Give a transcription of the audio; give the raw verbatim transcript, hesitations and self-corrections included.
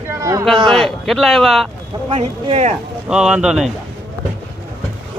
પ્રકાશભાઈ, કેટલા આવ્યા? ઓ, વાંધો નહીં.